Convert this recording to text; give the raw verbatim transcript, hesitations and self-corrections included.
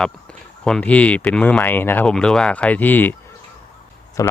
คนที่เป็นมือใหม่นะครับผมหรือว่าใครที่